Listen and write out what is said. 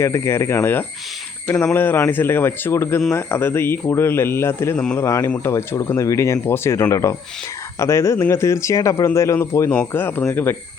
കയറി കാണുക. പിന്നെ നമ്മൾ റാണി സെല്ലൊക്കെ വെച്ച് കൊടുക്കുന്ന, അതായത് ഈ കൂടുകളിലെല്ലാത്തിലും നമ്മൾ റാണി മുട്ട വെച്ച് കൊടുക്കുന്ന വീഡിയോ ഞാൻ പോസ്റ്റ് ചെയ്തിട്ടുണ്ട് കേട്ടോ. അതായത് നിങ്ങൾ തീർച്ചയായിട്ടും അപ്പോഴെന്തായാലും ഒന്ന് പോയി നോക്കുക. അപ്പോൾ നിങ്ങൾക്ക് വ്യക്തമായിട്ട്.